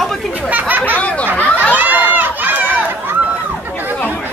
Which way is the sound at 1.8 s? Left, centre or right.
Right.